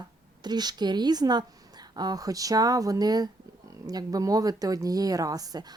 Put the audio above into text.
Трішки різна, хоча вони, як би мовити, однієї раси.